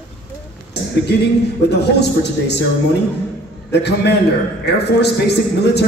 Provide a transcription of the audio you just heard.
Beginning with the host for today's ceremony, the Commander, Air Force Basic Military.